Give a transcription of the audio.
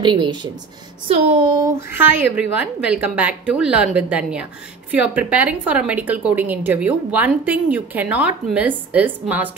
Abbreviations. So, hi everyone, welcome back to Learn with Dhanya. If you are preparing for a medical coding interview, one thing you cannot miss is